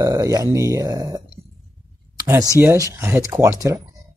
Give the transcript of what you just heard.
يعني un siège, headquarter.